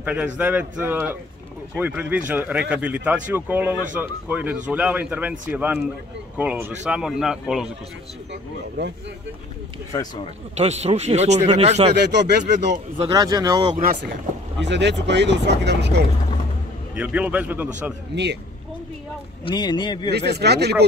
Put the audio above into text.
59 koji predviđa rehabilitaciju kolovoza, koji ne dozvoljava intervencije van kolovoza, samo na kolovoznoj konstrukciji. Dobro. Sve sam vam rekao. To je stručni I hoćete da kažete službeni stav. da je to bezbedno za građane ovog naselja i za decu koja idu svaki dan u školu? Je li bilo bezbedno do sada? Nije. Nije bio Vi ste skratili.